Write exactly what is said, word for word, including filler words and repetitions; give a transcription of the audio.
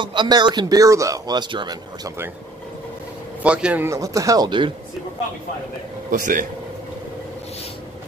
American beer, though. Well, that's German or something. Fucking, what the hell, dude? See, we'll probably find it there. Let's see.